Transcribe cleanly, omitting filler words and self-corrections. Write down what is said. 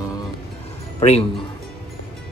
frame.